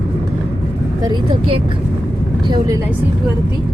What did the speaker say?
तर इथं केक ठेवलेला आहे सीटवरती.